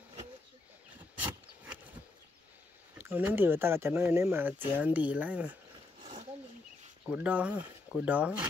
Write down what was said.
Nên thì ta cho nó nếu mà chỉ đi lại mà. Cụ đó, cụ đó.